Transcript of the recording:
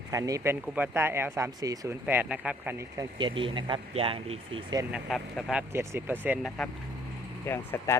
คันนี้เป็นคูโบต้า L3408 นะครับ คันนี้เครื่องเกียร์ดีนะครับ ยางดี4เส้นนะครับ สภาพ 70%นะครับ เครื่องสตาร์ท